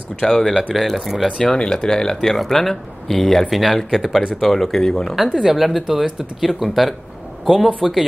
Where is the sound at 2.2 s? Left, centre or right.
Centre.